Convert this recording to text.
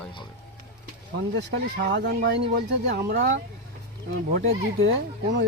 হবে। সন্দেশখালী শাহজাহান বাহিনী বলছে যে আমরা ভোটে জিতে কোনো।